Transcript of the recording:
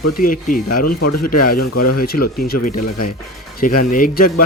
সম্প্রতি একটি দারুণ ফটোশুটের আয়োজন করা হয়েছিল 300 ফিট এলাকায়। সেখানে একঝাঁক।